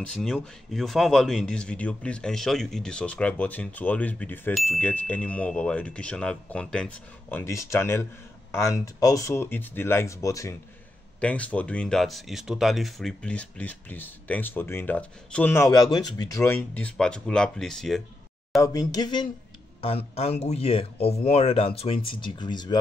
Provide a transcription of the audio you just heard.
Continue. If you found value in this video, please ensure you hit the subscribe button to always be the first to get any more of our educational content on this channel, and also hit the likes button. Thanks for doing that. It's totally free. Please, please, please. Thanks for doing that. So now we are going to be drawing this particular place here. We have been given an angle here of 120 degrees. We